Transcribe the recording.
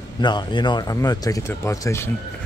No, you know what? I'm gonna take it to the bus station.